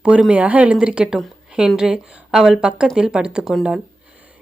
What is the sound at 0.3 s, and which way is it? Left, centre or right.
A woman's voice, right.